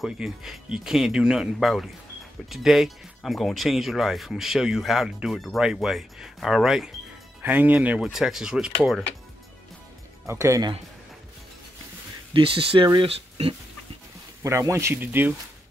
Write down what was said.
Quick and you can't do nothing about it. But today, I'm going to change your life. I'm going to show you how to do it the right way. All right? Hang in there with Texas Rich Porter. Okay, now. This is serious. What I want you to do